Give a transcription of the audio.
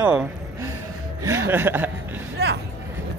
Yeah.